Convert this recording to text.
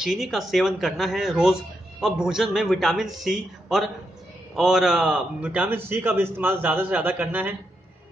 चीनी का सेवन करना है रोज़, और भोजन में विटामिन सी और विटामिन सी का भी इस्तेमाल ज़्यादा से ज़्यादा करना है।